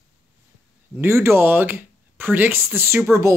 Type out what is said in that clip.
New dog predicts the Super Bowl.